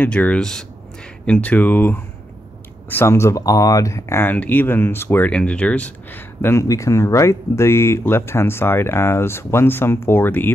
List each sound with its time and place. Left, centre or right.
0.0 s speech: centre; by 3.4 s left
3.4 s speech: left
4.2 s speech: left
5.3 s speech: centre
6.4 s speech: left